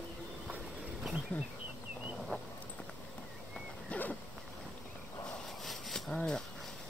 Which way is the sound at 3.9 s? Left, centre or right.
Centre.